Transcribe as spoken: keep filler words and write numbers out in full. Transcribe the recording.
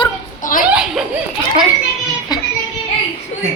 এই।